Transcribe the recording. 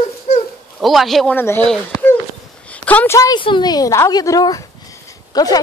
Oh, I hit one in the head. Come chase him then. I'll get the door. Go chase.